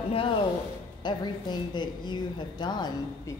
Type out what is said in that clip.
Know everything that you have done.